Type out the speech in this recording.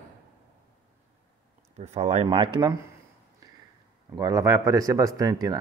Por falar em máquina, agora ela vai aparecer bastante na.